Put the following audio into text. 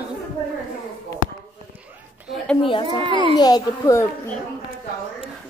And we also have another puppy.